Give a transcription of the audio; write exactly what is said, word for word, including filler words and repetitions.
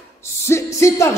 Cet.